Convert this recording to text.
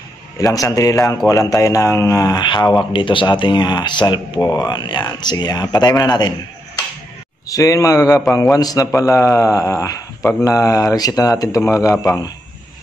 Ilang sandali lang, kuha lang tayo ng hawak dito sa ating cellphone. Yan, sige, patay muna natin. So yun mga kagapang, once na pala pag na-reset na natin itong mga gapang,